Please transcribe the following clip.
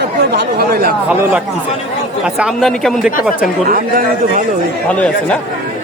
ভালো লাগতেছে। আচ্ছা, আমদানি কেমন দেখতে পাচ্ছেন গরু? আমদানি তো ভালো। ভালোই আছে না?